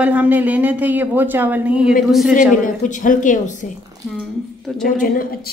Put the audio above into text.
हमने लेने थे, ये वो चावल नहीं, ये दूसरे चावल, कुछ हल्के हैं उससे। तो चलो ना। अच्छे।